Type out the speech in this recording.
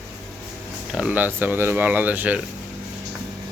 ঠান্ডা আছে আমাদের বাংলাদেশের।